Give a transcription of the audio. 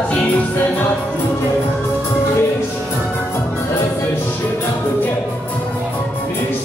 Se na kutě, když lezeš na kutě, když.